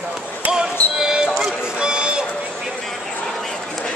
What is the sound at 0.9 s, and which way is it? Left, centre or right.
Basketball bounce, centre.